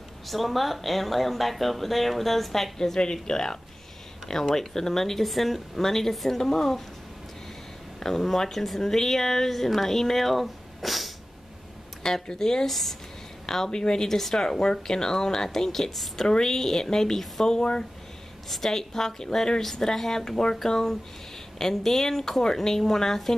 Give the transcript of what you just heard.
Seal them up and lay them back over there with those packages ready to go out. And wait for the money to send them off. I'm watching some videos in my email. After this, I'll be ready to start working on, I think it's 3, it may be 4 state pocket letters that I have to work on. And then Courtney, when I finish